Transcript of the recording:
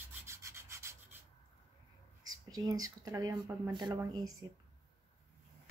Experience ko talaga yung pagmadalawang isip.